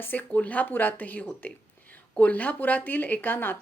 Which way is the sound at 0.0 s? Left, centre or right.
Left.